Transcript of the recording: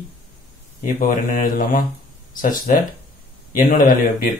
A power n எழுதலாமா? Such that என்னோட value எப்படி?